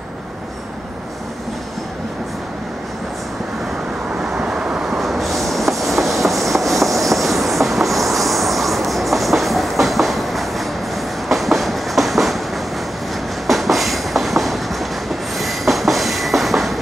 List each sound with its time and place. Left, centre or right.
4.2 s train: centre
13.5 s train: centre